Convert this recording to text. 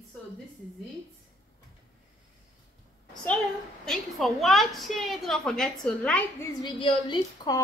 So this is it. So thank you for watching. Do not forget to like this video, leave comments.